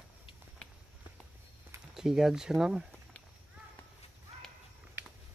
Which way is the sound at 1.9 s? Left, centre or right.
Centre.